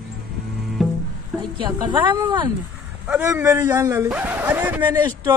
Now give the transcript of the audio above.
अरे क्या कर रहा है मोबाइल में? अरे मेरी जान लाली, अरे मैंने।